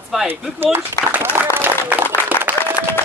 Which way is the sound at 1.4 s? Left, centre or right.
Right.